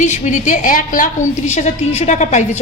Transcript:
30 মিলিতে 1,29,300 টাকা প্রাইসে।